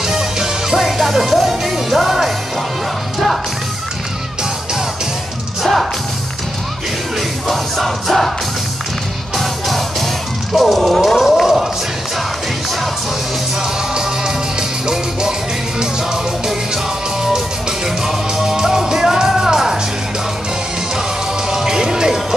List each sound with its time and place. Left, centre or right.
0.0 s music: centre
5.6 s music: centre
7.2 s music: centre
9.4 s music: centre
10.5 s speech: centre
11.1 s a sound: centre
16.4 s music: centre
21.5 s music: centre